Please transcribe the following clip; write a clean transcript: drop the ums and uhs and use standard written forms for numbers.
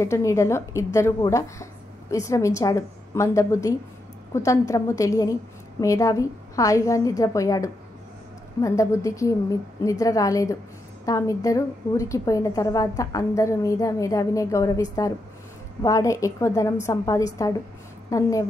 చెట్టు నీడలో ఇద్దరు కూడా విశ్రమించాడు. మందబుద్ధి కుతంత్రము తెలియని మేధావి హాయిగా నిద్రపోయాడు. మందబుద్ధికి నిద్ర రాలేదు. తామిద్దరూ ఊరికి పోయిన తర్వాత అందరి మీద మేధావినే గౌరవిస్తారు. వాడే ఎక్కువ ధనం సంపాదిస్తాడు. నన్నె.